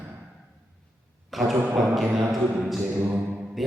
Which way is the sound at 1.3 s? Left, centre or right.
Centre.